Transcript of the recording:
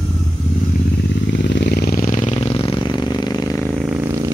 (no speech)